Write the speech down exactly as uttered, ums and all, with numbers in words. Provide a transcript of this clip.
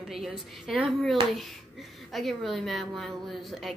Videos, and I'm really, I get really mad when I lose at